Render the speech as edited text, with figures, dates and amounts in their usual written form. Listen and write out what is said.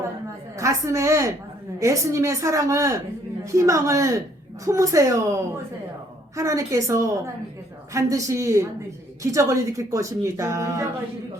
가슴에 예수님의 사랑을, 희망을 품으세요. 하나님께서 반드시 기적을 일으킬 것입니다.